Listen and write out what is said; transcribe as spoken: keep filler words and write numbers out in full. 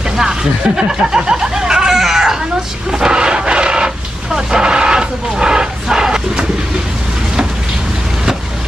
な。楽しくさ、母ちゃん遊ぼう。